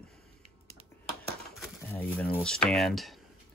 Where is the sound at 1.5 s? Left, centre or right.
Centre.